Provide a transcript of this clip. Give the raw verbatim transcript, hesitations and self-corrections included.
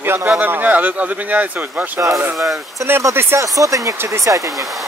Водоп'яна міняє, але, але міняється, ось бачиш, Да, да. Гаврилевич. Це, мабуть, деся... сотенник чи десятинник.